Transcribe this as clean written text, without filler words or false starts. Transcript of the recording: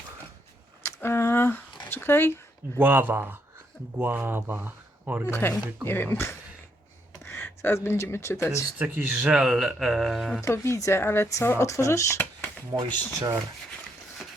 A, czekaj. Guava. Guava. Organic Okej, nie wiem. Zaraz będziemy czytać. To jest jakiś żel. No to widzę, ale co? No, Otworzysz? Moisture.